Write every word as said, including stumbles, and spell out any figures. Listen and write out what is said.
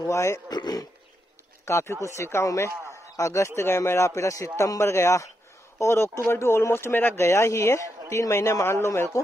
हुआ है, काफ़ी कुछ सीखा हूँ मैं। अगस्त गया मेरा, फिर सितंबर गया और अक्टूबर भी ऑलमोस्ट मेरा गया ही है। तीन महीने मान लो मेरे को।